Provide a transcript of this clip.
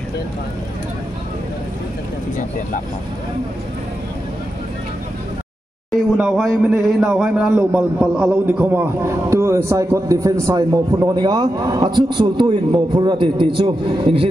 Ei unauhai mani, ei nauhai mani an lo mal pal a lo ni khawma, tu Saikot defence hai mawphur naw ning a, a suksuoltuin mawphur a tih ti chu inhriet.